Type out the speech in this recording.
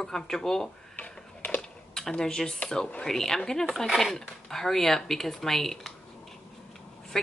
Comfortable, and they're just so pretty. I'm gonna fucking hurry up because my